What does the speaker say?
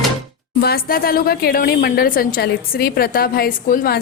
વાંસદા તાલુકા કેળવણી મંડળ સંચાલિત શ્રી પ્રતાપ હાઈસ્કૂલ.